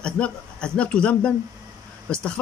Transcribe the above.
أذنبت ذنبا.